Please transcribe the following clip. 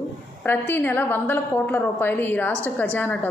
ప్రతి నెల వందల కోట్ల రూపాయలు ఈ రాష్ట్ర ఖజానా.